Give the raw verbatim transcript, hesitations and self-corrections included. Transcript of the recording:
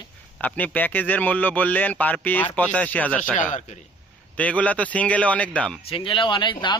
আপনি প্যাকেজের মূল্য বললেন পার পিস পঁচাশি হাজার টাকা করে। তো এগুলা তো সিঙ্গেলে অনেক দাম। সিঙ্গেলে অনেক দাম।